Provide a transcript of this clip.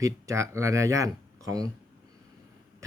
พิจารณญาณของ